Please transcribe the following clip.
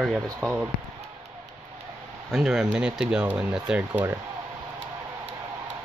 Hurry up is called. Under a minute to go in the third quarter.